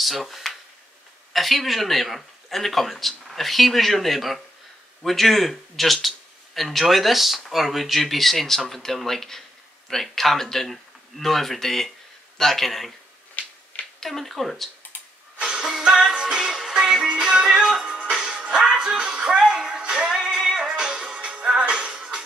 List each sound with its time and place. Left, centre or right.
0.0 s speech: centre
13.4 s typewriter: left
13.9 s speech: centre
15.3 s music: centre